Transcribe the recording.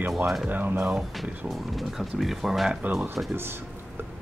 What, I don't know when it comes to media format, but it looks like it's